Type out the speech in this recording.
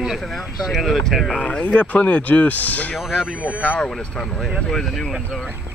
You got another 10 minutes. You got plenty of juice. When you don't have any more power when it's time to land. That's the way the new ones are.